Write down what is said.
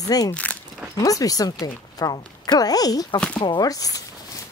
In. Must be something from clay, of course.